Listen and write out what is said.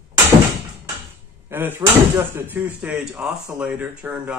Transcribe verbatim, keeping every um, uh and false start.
And it's really just a two-stage oscillator turned on.